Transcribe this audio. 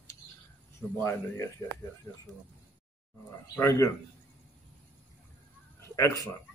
Sublime, yes, yes, yes, yes. Very good. It's excellent.